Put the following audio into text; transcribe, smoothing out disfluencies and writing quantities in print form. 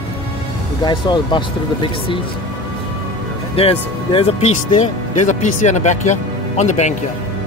You guys saw the bus through the big seas. There's a piece there. There's a piece here on the back here, on the bank here.